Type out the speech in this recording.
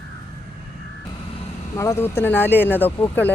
மழை தூத்துனாலே என்னதோ பூக்கள்.